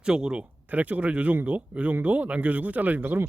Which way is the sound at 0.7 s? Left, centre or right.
Right.